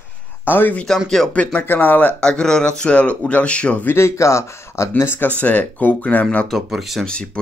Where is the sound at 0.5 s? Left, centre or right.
Left.